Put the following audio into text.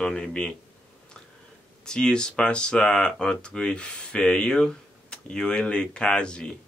Sonnen byen. Ti espas sa antre fèy yo, yo rele kazye.